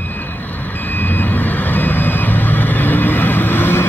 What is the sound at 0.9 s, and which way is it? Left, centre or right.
Vehicle, left.